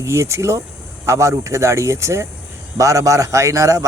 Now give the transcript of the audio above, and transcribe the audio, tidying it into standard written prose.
গিয়েছিল, আবার উঠে দাঁড়িয়েছে। বারবার হায়নারা।